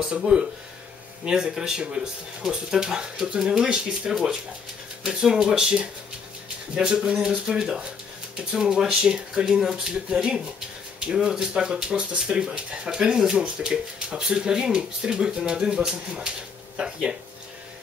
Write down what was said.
Собою м'язи краще виросли. Ось отака. Тобто невеличкі стрибочки. При цьому ваші, я вже про неї розповідав, при цьому ваші коліна абсолютно рівні. І ви ось так от просто стрибаєте. А коліна, знову ж таки, абсолютно рівні, стрибаєте на 1-2 см. Так, є.